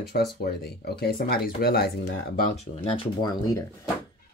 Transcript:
Trustworthy. Okay, somebody's realizing that about you, a natural born leader.